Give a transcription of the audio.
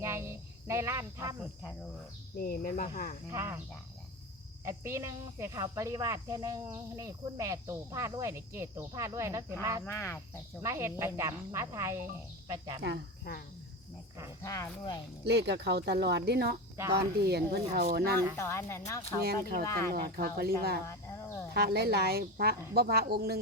ใหญ่ในล้านถ้ พระพุทธรูป นี่แม่นบ่ค่ะ ค่ะ จ้ะ ไอ้ปีหนึ่งเสียเขาปริวาสเท่านึงนี่คุณแม่ตู่ผ้าด้วยนี่เกตู่ผ้าด้วยแล้วสิมา มาประสบ มาเฮ็ดประจำมาไทยประจำ จ้ะ ค่ะ แม่ตู่ผ้ารวยนี่ เลขกับเขาตลอดเดิเนาะ จ้ะ ตอนที่เห็นเพิ่นเขานั่น ตอนนั้นเนาะเขา แม่นเขาตลอดเขาปริวาส เออ พระหลายๆพระบ่พระองค์หนึง